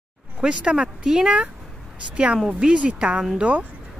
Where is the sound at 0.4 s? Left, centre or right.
Centre.